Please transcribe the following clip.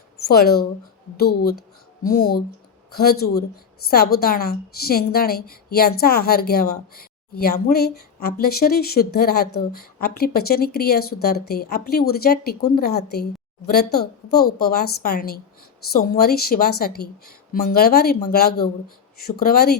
फळं, दूध, मूग, खजूर, साबुदाणा, शेंगदाणे यांचा आहार घ्यावा. यामुळे आपलं शरीर शुद्ध राहतं, आपली पचनक्रिया सुधारते, आपली ऊर्जा टिकून राहते. व्रत व उपवास पाळणे. सोमवारी शिवासाठी, मंगळवारी मंगळागौर, शुक्रवारी.